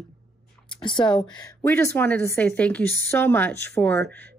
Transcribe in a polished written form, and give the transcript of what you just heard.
So we just wanted to say thank you so much for